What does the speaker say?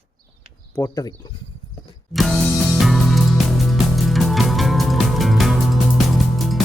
Pottery.